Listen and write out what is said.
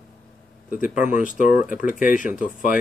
The department store application to find.